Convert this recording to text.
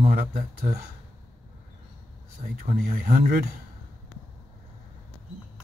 Might up that to say 2800.